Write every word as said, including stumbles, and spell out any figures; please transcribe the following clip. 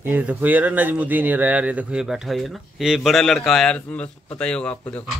ये देखो ये रहा नजमुद्दीन, ये रहा यार, ये देखो ये बैठा है ना, ये बड़ा लड़का है यार, तुम्हें पता ही होगा आपको। देखो।